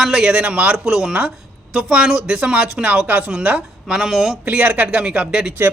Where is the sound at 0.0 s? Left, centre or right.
Centre.